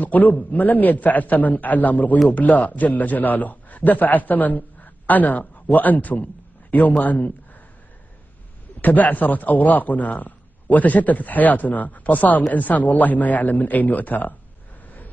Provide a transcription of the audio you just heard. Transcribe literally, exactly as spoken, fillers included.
القلوب ما لم يدفع الثمن علام الغيوب، لا جل جلاله، دفع الثمن أنا وأنتم يوم أن تبعثرت أوراقنا وتشتتت حياتنا، فصار الإنسان والله ما يعلم من أين يؤتى.